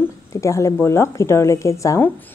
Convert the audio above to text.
তেতিয়াহ'লে ব'লক, ভিতৰলৈকে যাওঁ।